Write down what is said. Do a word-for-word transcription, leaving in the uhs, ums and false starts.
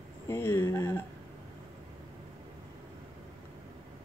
Yeah.